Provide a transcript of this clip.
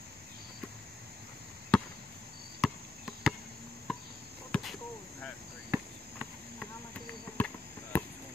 What's the score? I have 3. And how much do we have?